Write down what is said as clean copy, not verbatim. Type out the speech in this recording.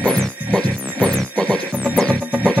Mother, mother, mother, mother, mother.